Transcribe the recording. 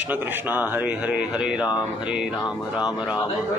Krishna Krishna Hare Hare, Hare Ram Hare Ram Ram Ram.